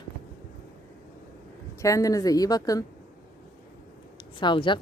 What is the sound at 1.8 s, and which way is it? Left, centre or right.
Speech, centre.